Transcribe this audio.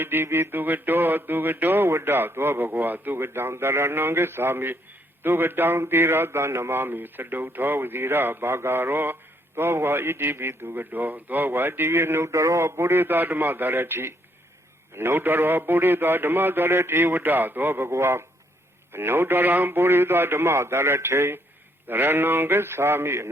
Itipi sugato sugato vata so bhagavā. Sugataṃ saraṇaṃ gacchāmi. Sugataṃ sirasā namāmi. Catuttho vajirapākāro so bhagavā itipi sugato so bhagavā itipi anuttaro purisadammasārathi anuttaro purisadammasārathi vata so bhagavā. Anuttaraṃ purisadammasārathiṃ saraṇaṃ gacchāmi.